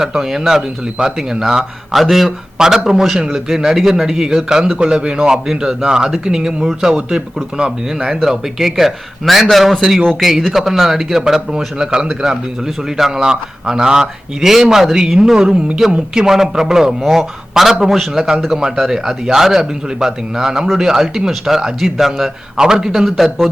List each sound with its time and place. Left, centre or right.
0.0 s a man's voice: centre
18.5 s a man's voice: centre
23.0 s a man's voice: centre